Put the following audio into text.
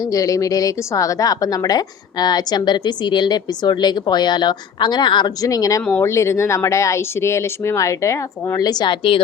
ഗേളി മീഡിയയിലേക്ക് സ്വാഗതം. അപ്പം നമ്മുടെ ചെമ്പരത്തി സീരിയലിന്റെ എപ്പിസോഡിലേക്ക് പോയാലോ. അങ്ങനെ അർജുൻ ഇങ്ങനെ മുകളിലിരുന്ന് നമ്മുടെ ഐശ്വര്യലക്ഷ്മിയുമായിട്ട് ഫോണിൽ ചാറ്റ്.